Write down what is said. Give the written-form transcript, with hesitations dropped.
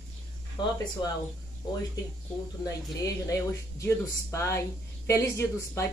Ó, pessoal, hoje tem culto na igreja, né? Hoje, Dia dos Pais. Feliz Dia dos Pais.